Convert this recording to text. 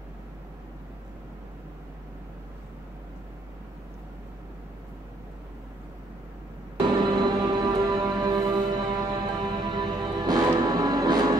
(no speech)